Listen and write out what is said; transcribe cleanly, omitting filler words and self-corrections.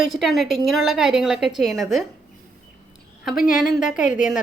വെച്ചിട്ടാണ് കേട്ടോ ഇങ്ങനെയുള്ള കാര്യങ്ങളൊക്കെ ചെയ്യണത്. അപ്പം ഞാൻ എന്താ കരുതിയെന്ന്.